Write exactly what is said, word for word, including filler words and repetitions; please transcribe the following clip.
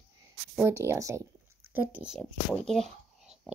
Burde jeg også godt lide.